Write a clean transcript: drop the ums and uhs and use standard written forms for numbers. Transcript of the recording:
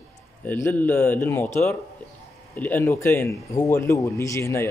للموتور، لأنه كاين هو الأول اللي يجي هنايا.